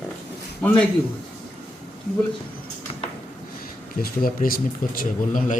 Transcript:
অন্যায় কি বলেছে? কি বলেছে? কেষ্টদা প্রেস মিট করছে, বললাম।